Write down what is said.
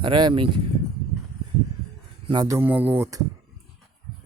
Ремінь на домолот.